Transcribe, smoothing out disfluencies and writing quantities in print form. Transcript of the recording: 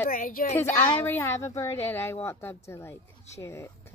Because I already have a bird and I want them to like share it.